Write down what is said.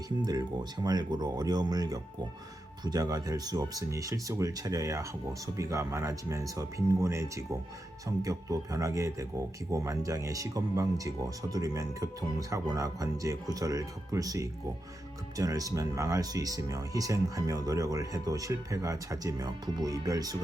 힘들고 생활고로 어려움을 겪고 부자가 될 수 없으니 실속을 차려야 하고 소비가 많아지면서 빈곤해지고 성격도 변하게 되고 기고만장에 시건방지고 서두르면 교통사고나 관재 구설을 겪을 수 있고 급전을 쓰면 망할 수 있으며 희생하며 노력을 해도 실패가 잦으며 부부 이별수가.